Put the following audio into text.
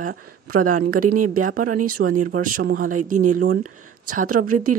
प्रदान गरिने व्यापार अनि स्वनिर्भर समूहलाई दिने लोन, छात्रवृत्ति।